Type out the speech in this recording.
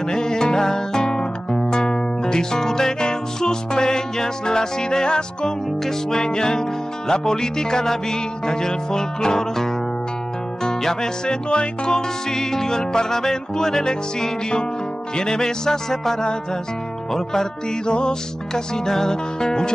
Anhelan. Discuten en sus peñas las ideas con que sueñan, la política, la vida y el folclore. Y a veces no hay concilio, el parlamento en el exilio tiene mesas separadas por partidos casi nada. Muchas